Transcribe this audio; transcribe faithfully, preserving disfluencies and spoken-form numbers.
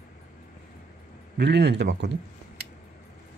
릴리는 일단 맞거든?